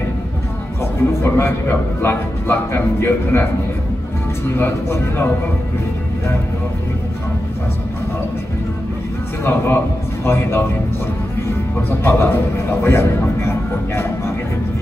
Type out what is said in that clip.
ขอบคุณทุกคนมากที่แบบรักรักกันเยอะขนาดนี้ จริงๆแล้วทุกวันนี้เราก็อยู่ในจุดนี้ได้เพราะว่ามีคนเขาที่คอย support เราอะไรอย่างเงี้ย ซึ่งเราก็พอเห็นเราเห็นคนมีคน support เราอะไรเงี้ยเราก็อยากจะทำงานผลงานออกมาให้เต็มที่